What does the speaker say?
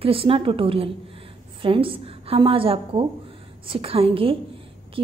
Krishna tutorial. Friends, हम आज आपको सिखाएंगे कि